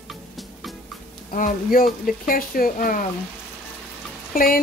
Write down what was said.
The cashew plain.